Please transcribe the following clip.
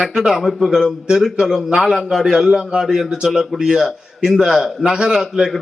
கட்டட அமைப்புகளும் தெருக்களும் நாலாங்காடி அல்லங்காடி என்று சொல்லக்கூடிய இந்த நகரத்தில்.